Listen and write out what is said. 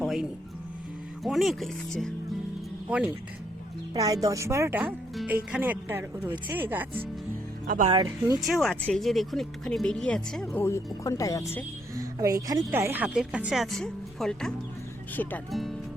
হয়নি, অনেক এসছে, অনেক, প্রায় 10-12টা। এইখানে একটা রয়েছে এই গাছ, আবার নিচেও আছে, এই যে দেখুন একটুখানি বেরিয়ে আছে, ওই ওখানটায় আছে, আবার এখানটায় হাতের কাছে আছে ফলটা, সেটা।